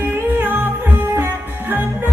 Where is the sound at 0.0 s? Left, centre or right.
Right.